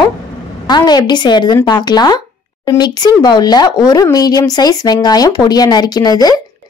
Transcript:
வாங்க எப்படி செய்யறதுன்னு பார்க்கலாம். ஒரு மிக்சிங் பவுலில் ஒரு மீடியம் சைஸ் வெங்காயம் பொடியாக நறுக்கினது,